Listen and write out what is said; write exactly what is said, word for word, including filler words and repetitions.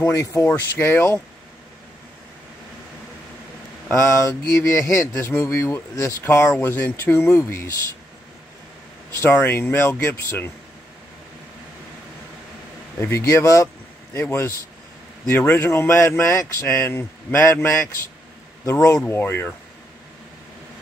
twenty-four scale. I'll give you a hint. This movie, this car was in two movies starring Mel Gibson. If you give up, it was the original Mad Max and Mad Max the Road Warrior.